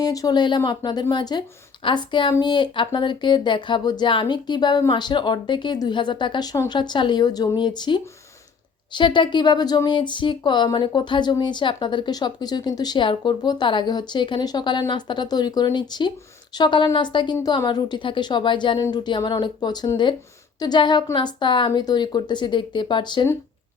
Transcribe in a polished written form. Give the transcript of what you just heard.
নিয়ে চলে এলাম আপনাদের মাঝে। আজকে আমি আপনাদেরকে দেখাবো যে আমি কিভাবে মাসের অর্ধেকে 2000 টাকা সংসার চালিয়েও জমিয়েছি, সেটা কিভাবে জমিয়েছি, মানে কোথায় জমিয়েছি, আপনাদেরকে সব কিছু কিন্তু শেয়ার করব। তার আগে হচ্ছে এখানে সকালের নাস্তাটা তৈরি করে নিচ্ছি। সকালের নাস্তা কিন্তু আমার রুটি থাকে, সবাই জানেন রুটি আমার অনেক পছন্দের। তো যাই হোক, নাস্তা আমি তৈরি করতেছি, দেখতে পাচ্ছেন।